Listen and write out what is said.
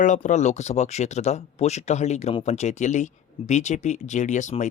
ಚಿಕ್ಕಬಳ್ಳಾಪುರ ಲೋಕಸಭಾ ಕ್ಷೇತ್ರದ ಪೋಶೆಟ್ಟಹಳ್ಳಿ ಗ್ರಾಮ ಪಂಚಾಯಿತಿಯಲ್ಲಿ ಬಿಜೆಪಿ ಜೆಡಿಎಸ್.